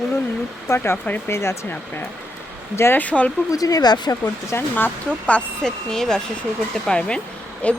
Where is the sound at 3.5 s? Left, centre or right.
Left.